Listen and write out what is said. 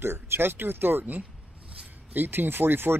Chester Thornton, 1844.